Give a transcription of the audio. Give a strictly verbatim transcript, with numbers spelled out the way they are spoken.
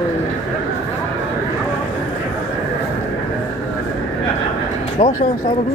Nå, så starter du.